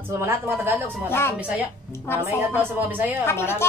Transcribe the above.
Sa mga lahat ng mga Tagalog, sa mga lahat ng Bisaya. May adlaw sa mga Bisaya. Happy Maraming